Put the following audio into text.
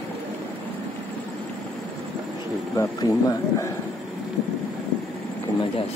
Siba Prima, Prima Jasa.